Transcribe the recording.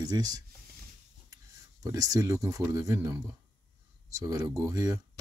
This, but it's still looking for the VIN number. So I gotta go here.